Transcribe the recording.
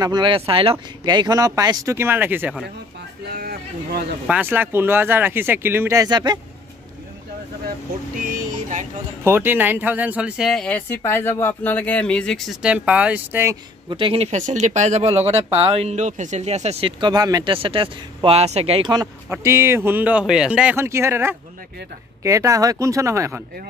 আপোনালোকে চাই লওক। গাড়ীখনৰ প্ৰাইচটো কিমান ৰাখিছে এখন? 5,15,000। 5,15,000 ৰাখিছে। কিলোমিটাৰ হিচাপে? 49,000। 49,000 চলিছে। AC পাই যাব আপোনালোকে, music system, power steering, গোটেইখিনি ফেচিলিটি পাই যাব। লগতে power window facility আছে, seat cover, mattress চেট্ৰেছ পোৱা আছে। গাড়ীখন অতি সুন্দৰ হৈ আছে। হুণ্ডাই এখন কি হয় দাদা? ক্ৰেটা। ক্ৰেটা হয়। কোন চনৰ হয় এখন?